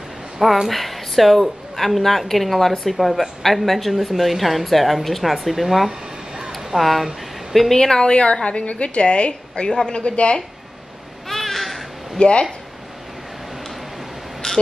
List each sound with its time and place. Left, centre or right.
0.7 s speech: centre
7.7 s speech: left
8.1 s a woman's voice: left
9.7 s speech: left
9.9 s a woman's voice: left
11.2 s a sound: centre
12.2 s a woman's voice: left
14.4 s a sound: left